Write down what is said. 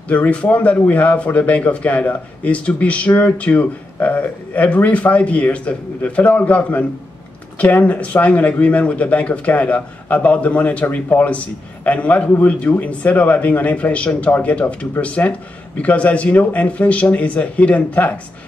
The reform that we have for the Bank of Canada is to be sure to, every 5 years, the federal government can sign an agreement with the Bank of Canada about the monetary policy. And what we will do, instead of having an inflation target of 2%, because as you know, inflation is a hidden tax.